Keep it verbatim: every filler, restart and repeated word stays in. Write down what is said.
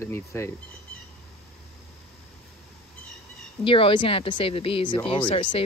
That need saved. You're always gonna have to save the bees if you You're always start saving.